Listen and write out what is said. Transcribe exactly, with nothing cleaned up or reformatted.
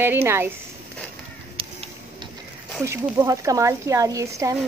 Very nice, खुशबू बहुत कमाल की आ रही है इस टाइम।